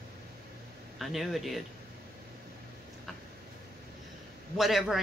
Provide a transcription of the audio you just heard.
I knew I did. Whatever.